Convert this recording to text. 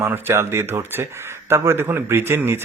মানুষ জাল দিয়ে ধরছে। তারপরে দেখুন ব্রিজের নিচে।